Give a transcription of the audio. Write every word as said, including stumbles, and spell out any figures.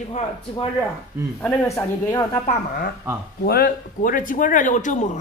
鸡块鸡块热，嗯，俺那个相亲对象他爸妈啊，过过这鸡块热叫我整懵了。